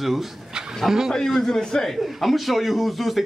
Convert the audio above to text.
Zeus. I'm gonna tell you what he's gonna say. I'm gonna show you who's Zeus. They